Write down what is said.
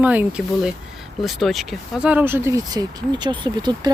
Маленькі були листочки. А зараз вже дивіться, які, нічого собі. Тут прям.